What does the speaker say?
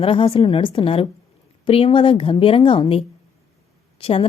చంద్రహాసులు నడుస్తున్నారు. ప్రియంవద గంభీరంగా ఉంది.